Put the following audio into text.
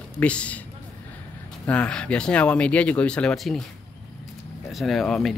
Bis. Nah, biasanya awak media juga bisa lewat sini. Biasanya awak media.